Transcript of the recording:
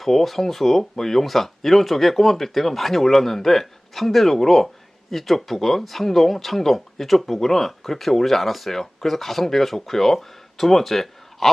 성수, 뭐 용산 이런 쪽에 꼬마 빌딩은 많이 올랐는데 상대적으로 이쪽 부근, 상동, 창동 이쪽 부근은 그렇게 오르지 않았어요. 그래서 가성비가 좋고요. 두 번째,